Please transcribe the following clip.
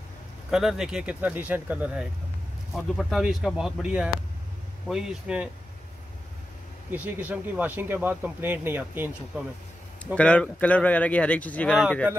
Colour देखिए कितना decent colour है एकदम, और दुपट्टा भी इसका बहुत बढ़िया है। कोई इसमें किसी किस्म की वॉशिंग के बाद कंप्लेंट नहीं आती इन सूटों में। कलर वगैरह की हर एक चीज़ की गारंटी रहती है।